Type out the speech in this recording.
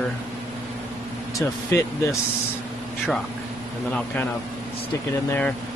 To fit this truck, and then I'll kind of stick it in there.